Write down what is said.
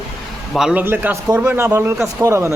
ভালো লাগলে কাজ করবে, না ভালো লাগলে কাজ করাবে না।